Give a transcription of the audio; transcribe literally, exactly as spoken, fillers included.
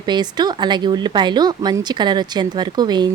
Paste అలాగే ఉల్లిపాయలు మంచి కలర్ వచ్చేంత వరకు వేయించి.